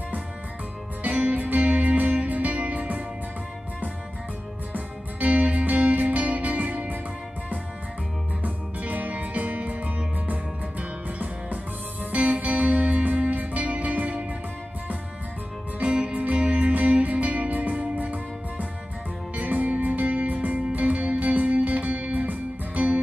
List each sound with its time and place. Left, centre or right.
1.0 s music: right
4.7 s music: right
8.4 s music: right
15.8 s music: right